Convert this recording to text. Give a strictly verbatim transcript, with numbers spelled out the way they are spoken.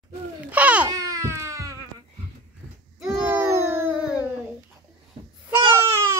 해. 둘, 셋.